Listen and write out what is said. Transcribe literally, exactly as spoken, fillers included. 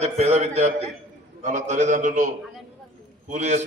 పేద విద్యార్థి, వాళ్ళ తల్లిదండ్రులు కూలీ.